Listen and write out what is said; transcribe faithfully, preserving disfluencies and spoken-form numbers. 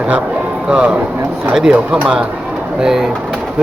นะครับ ก็ฉายเดี่ยวเข้ามาใน